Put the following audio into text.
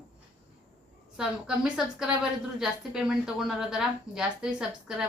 ಕಮ್ಮಿ ಸಬ್ಸ್ಕ್ರೈಬರ್ ಇದ್ರು ಜಾಸ್ತಿ ಪೇಮೆಂಟ್ ತೊಗೊಂಡವ್ರು ಅದಾರ, ಜಾಸ್ತಿ ಸಬ್ಸ್ಕ್ರೈಬರ್.